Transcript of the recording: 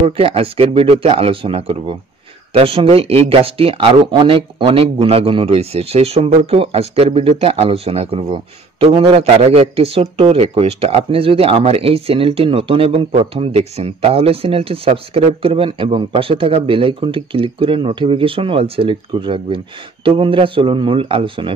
সম্পর্কে আজকের ভিডিওতে আলোচনা করব। তার সঙ্গে এই গাছটি আরো অনেক অনেক গুণাগুণ রয়েছে, সেই সম্পর্কেও আজকের ভিডিওতে আলোচনা করব। তো বন্ধুরা, তার আগে একটি ছোট্ট রিকোয়েস্ট, আপনি যদি আমার এই চ্যানেলটি নতুন এবং প্রথম দেখছেন তাহলে চ্যানেলটি সাবস্ক্রাইব করবেন এবং পাশে থাকা বেল আইকনটি ক্লিক করে notification all select করে রাখবেন। তো বন্ধুরা, চলুন মূল আলোচনায়।